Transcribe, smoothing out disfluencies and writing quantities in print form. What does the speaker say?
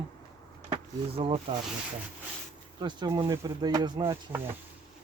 із золотарника. Хтось цьому не придає значення.